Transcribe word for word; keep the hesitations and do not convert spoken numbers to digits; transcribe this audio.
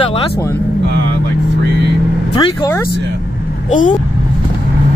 That last one? Uh, like three. Three cars? Yeah. Oh.